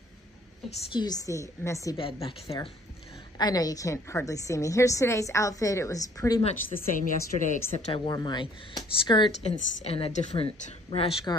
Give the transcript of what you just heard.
Excuse the messy bed back there. I know you can't hardly see me. Here's today's outfit. It was pretty much the same yesterday, except I wore my skirt and a different rash guard.